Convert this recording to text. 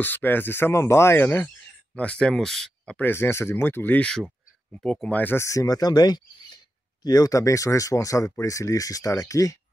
Os pés de samambaia, né? Nós temos a presença de muito lixo um pouco mais acima também, e eu também sou responsável por esse lixo estar aqui.